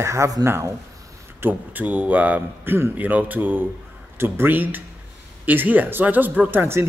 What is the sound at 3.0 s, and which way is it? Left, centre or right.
A man's voice, right.